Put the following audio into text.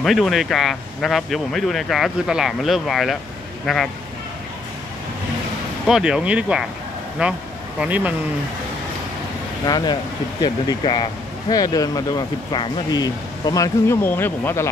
ให้ดูนาฬิกานะครับเดี๋ยวผมให้ดูนาฬิกาก็คือตลาดมันเริ่มวายแล้วนะครับ ก็เดี๋ยวงี้ดีกว่าเนาะตอนนี้มัน นะเนี่ย 17 นาฬิกาแค่เดินมาประมาณ13 นาทีประมาณครึ่งชั่วโมงเนี่ยผมว่าตลาด